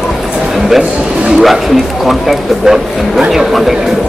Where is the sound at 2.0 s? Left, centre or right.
Centre.